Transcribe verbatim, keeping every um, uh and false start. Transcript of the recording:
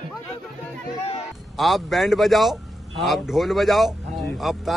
आप बैंड बजाओ, आप ढोल बजाओ, आप।